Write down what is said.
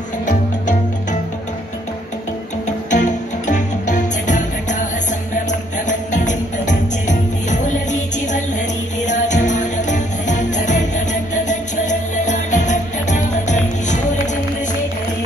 जटाकटाः सम्भ्रम भ्रमन्निलिम्बनिर्झरी विलोलवीचिवल्लरी विराजमानमूर्धनि।